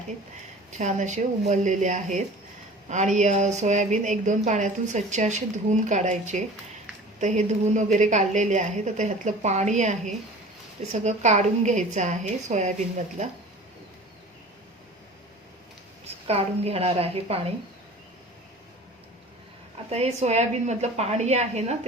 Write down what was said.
छान असे उमललेले आहेत आणि सोयाबीन एक दोन पाण्यातून स्वच्छ असे धुवून काढायचे. तर हे धुवून वगैरे काढलेले आहेत. आता ह्यातलं पाणी आहे ते सगळं काढून घ्यायचं आहे. सोयाबीनमधलं काढून घेणार आहे पाणी. आता हे सोयाबीनमधलं पाणी आहे ना.